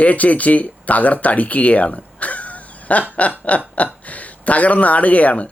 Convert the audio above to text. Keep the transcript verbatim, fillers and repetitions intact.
ചേച്ചി തകർത്തടിക്കുകയാണ്, തകർന്നാടുകയാണ്.